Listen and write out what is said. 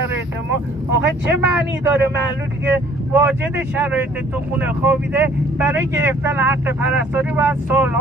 شرایط ما آخه چه معنی داره؟ معلولی که واجد شرایط تو خونه خوابیده برای گرفتن حق پرستاری باید سالها.